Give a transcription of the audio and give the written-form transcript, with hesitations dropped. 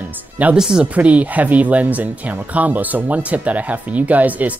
Now this is a pretty heavy lens and camera combo, so one tip that I have for you guys is